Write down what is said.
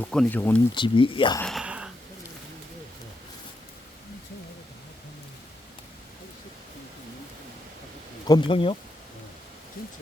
조건이 좋은 집이, 야. 건평이요?